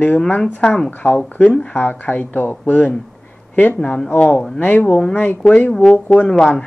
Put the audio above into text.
လိူဝ်မၼ်းသမ်ႉ ၶဝ်ၶိုၼ်းႁႃၶၢႆတေႃႇပိူၼ်ႈ ႁဵတ်းၼၼ်ဢေႃႈ။ ၼႂ်းဝူင်ႈၼႆႉၵူၺ်း ဝူဝ်းၵူၼ်းဝၢၼ်ႈ